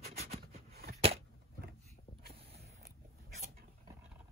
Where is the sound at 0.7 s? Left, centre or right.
Right.